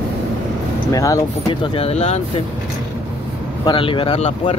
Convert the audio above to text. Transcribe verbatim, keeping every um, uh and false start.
Me jalo un poquito hacia adelante para liberar la puerta.